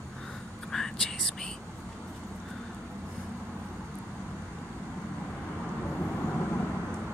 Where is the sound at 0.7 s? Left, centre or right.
Centre.